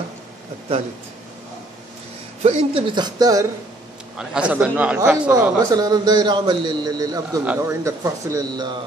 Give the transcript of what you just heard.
الثالث. فانت بتختار على حسب النوع الفحص. أيوه، مثلا أنا داير اعمل لل abdomen، أو عندك فحص.